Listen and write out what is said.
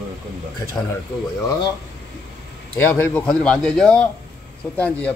그 전원을 끄고요. 에어 밸브 건드리면 안 되죠? 솥단지.